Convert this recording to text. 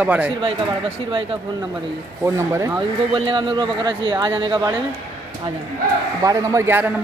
बाड़ा है। बशीर भाई का बाड़ा, बशीर भाई का फोन नंबर है ये। फोन नंबर है। हाँ, इनको बोलने का मेरे को बकरा चाहिए, आ जाने का बाड़े में आ जाना। बाड़े नंबर 11 नंबर।